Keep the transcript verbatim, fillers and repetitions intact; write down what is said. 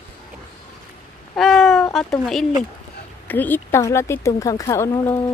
Ơ, ở tụi mà ít liền cứ ít tờ lo tí tùng khẳng khẩu nó lo.